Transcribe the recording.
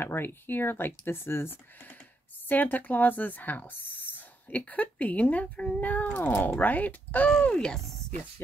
Right here, like this is Santa Claus's house. It could be, you never know, right? Oh, yes, yes,